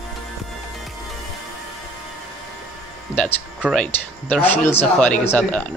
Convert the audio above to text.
That's great. Darsheel Safary के साथ।